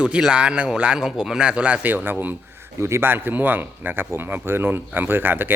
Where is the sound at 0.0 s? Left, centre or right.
Centre.